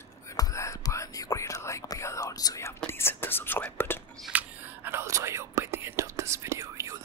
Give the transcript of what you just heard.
It will help a new creator like me a lot, so yeah, please hit the subscribe button. And also I hope by the end of this video you